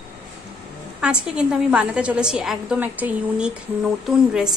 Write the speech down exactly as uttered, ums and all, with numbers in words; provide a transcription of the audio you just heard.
আজকে কিন্তু আমি বানাতে চলেছি একদম একটা ইউনিক নতুন রেসিপি।